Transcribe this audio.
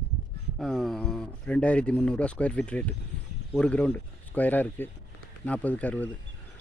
2300 ரூவா square feet rate. ஒரு ground ஸ்கொயராக இருக்குது, 40க்கு 60.